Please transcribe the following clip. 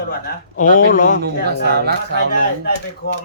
ตลอดนะ โอ้ เหรอ หนุ่มๆ ก็สาวรักสาวหลง ได้ไปครอง